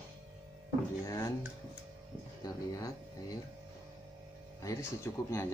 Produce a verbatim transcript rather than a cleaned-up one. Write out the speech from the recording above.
Kemudian kita lihat air, air secukupnya.